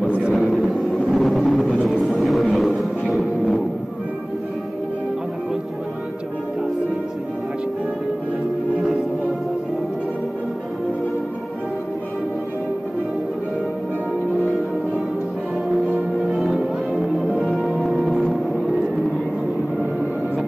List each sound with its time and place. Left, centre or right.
0.3 s vehicle: centre
2.1 s music: centre
16.2 s music: centre